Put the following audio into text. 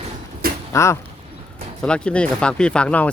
เอา สำหรับคลิปนี้ก็ฝากพี่ฝากน้อง